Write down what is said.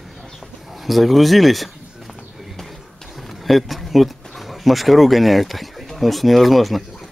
Загрузились. Это вот машкару гоняют так, потому что невозможно.